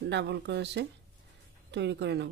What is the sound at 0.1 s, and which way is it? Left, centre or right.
Speech, right.